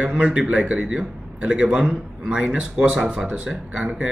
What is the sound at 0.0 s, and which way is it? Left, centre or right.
A man's voice, right.